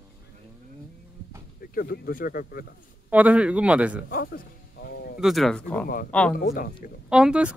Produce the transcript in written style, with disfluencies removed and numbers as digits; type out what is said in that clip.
今日どちらから来られたんですか？私、群馬です。あ、そうですか。どちらですか？群馬、太田なんですけど。あ、本当ですか？